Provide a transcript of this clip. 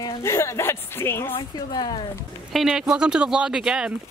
That stinks. Oh, I feel bad. Hey Nick, welcome to the vlog again.